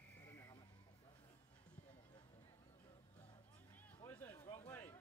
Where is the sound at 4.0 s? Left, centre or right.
Centre.